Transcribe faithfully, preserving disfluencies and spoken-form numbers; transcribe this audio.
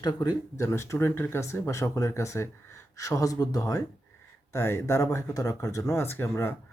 করি যেন স্টুডেন্টের কাছে বা সকলের কাছে সহজবোধ্য হয়। তাই ধারাবাহিকতা রক্ষার জন্য আজকে আমরা।